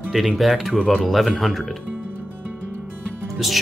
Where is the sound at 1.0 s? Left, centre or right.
Centre.